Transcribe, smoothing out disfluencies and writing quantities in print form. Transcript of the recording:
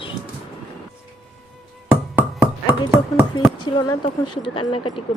আগে যখন ফ্রিজ ছিল না তখন শুধু কান্নাকাটি।